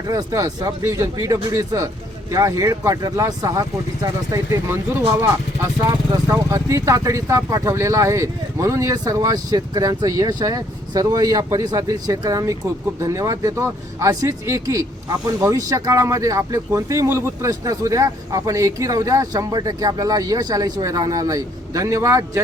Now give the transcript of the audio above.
असतं सब डिव्हिजन PWDचं, त्या हेडक्वार्टरला 6 कोटीचा रस्ता इथे मंजूर व्हावा असा प्रस्ताव अति तातडीचा पाठवलेला आहे. म्हणून हे सर्व शेतकऱ्यांचं यश आहे. सर्व या परिसरातील शेतकऱ्यांना मी खूप खूप धन्यवाद देतो. अशीच एकी आपण भविष्य काळामध्ये आपले कोणतेही मूलभूत प्रश्न असू द्या, आपण एकी राहू द्या, 100% आपल्याला यश आल्याशिवाय राहणार नाही. धन्यवाद. जय.